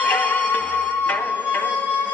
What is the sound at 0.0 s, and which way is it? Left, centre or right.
Music, left.